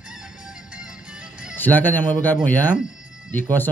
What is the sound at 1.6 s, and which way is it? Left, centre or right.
Speech, left.